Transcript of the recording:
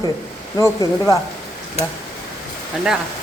നോക്ക്, ഇങ്ങോട്ട് വാ. ദാ കണ്ടാ?